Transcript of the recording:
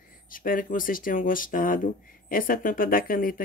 Espero que vocês tenham gostado. Essa tampa da caneta.